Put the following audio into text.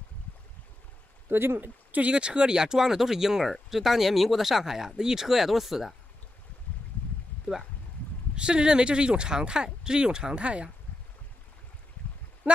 对，就一个车里啊装的都是婴儿，就当年民国的上海呀，那一车呀都是死的，对吧？甚至认为这是一种常态，这是一种常态呀。那。